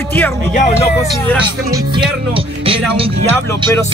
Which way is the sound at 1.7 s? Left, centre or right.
Centre.